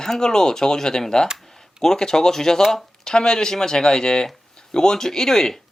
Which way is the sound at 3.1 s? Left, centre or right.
Centre.